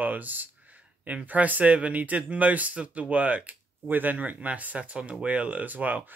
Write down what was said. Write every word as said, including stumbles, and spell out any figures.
Was impressive, and he did most of the work with Enric Mas sat on the wheel as well.